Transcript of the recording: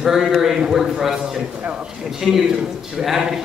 Very, very important for us to continue to advocate.